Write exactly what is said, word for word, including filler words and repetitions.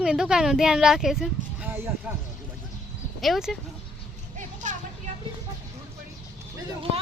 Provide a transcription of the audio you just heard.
દુકાનનું ધ્યાન રાખે છે. એવું છે.